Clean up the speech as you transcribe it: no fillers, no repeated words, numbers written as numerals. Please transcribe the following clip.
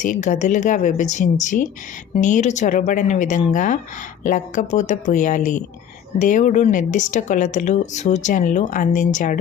గదులుగా విభజించి నీరు చొరబడని విధంగా లక్కపూత పూయాలి. దేవుడు నిర్దిష్ట కొలతలు, సూచనలు అందించాడు.